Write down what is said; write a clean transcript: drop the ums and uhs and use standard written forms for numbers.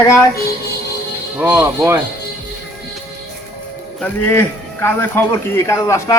জায়গায়। ও বয়। তাহলে কাজের খবর কি? কাজে যাস না?